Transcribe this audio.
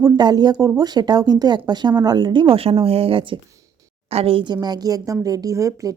Dahlia করব, সেটাও কিন্তু একপাশে আমার অলরেডি বসানো হয়ে গেছে। আর এই যে ম্যাগি একদম রেডি হয়ে প্লেট।